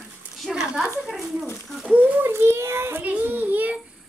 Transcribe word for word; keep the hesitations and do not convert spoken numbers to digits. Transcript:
Еще вода сохранилась? Куриные.